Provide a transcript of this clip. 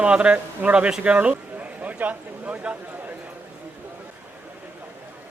മാത്രമേ നിങ്ങളോട് അപേക്ഷിക്കാനുള്ളൂ.